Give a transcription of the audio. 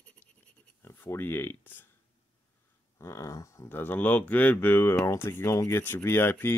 And 48. Uh-uh. It doesn't look good, boo. I don't think you're going to get your VIP